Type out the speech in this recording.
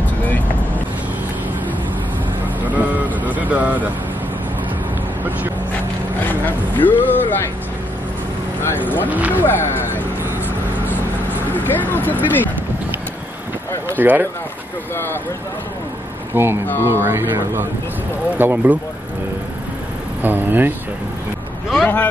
Today. Da, da, da, da, da, da, da. But you, I have no light. I wonder why. The candle could be me. All right, you got it? Now, because, where's the other one? Boom, in blue right here. Look. That one blue? Yeah. All right. You don't have.